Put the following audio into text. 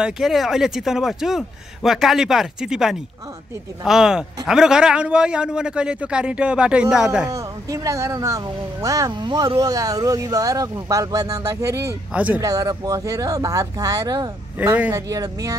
के अरे अहिले चितवन बस्छु, वा कालीपार चितिपानी। हाम्रो घर आउनुभयो कि आउनु भएन कहिले त्यो कारिटोबाट हिँड्दा आउँदा? तिम्रा घर उहाँ म रोगी भएर पाल्पा जाँदाखेरि तिम्रा घर पसेर भात खाएर।